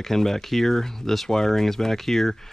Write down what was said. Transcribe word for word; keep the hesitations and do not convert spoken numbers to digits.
In back here, this wiring is back here.